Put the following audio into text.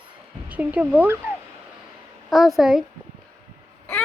Çünkü bu. Al sen.